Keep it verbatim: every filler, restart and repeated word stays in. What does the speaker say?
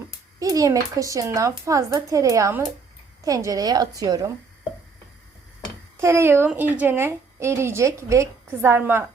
Bir yemek kaşığından fazla tereyağımı tencereye atıyorum. Tereyağım iyicene eriyecek ve kızarma.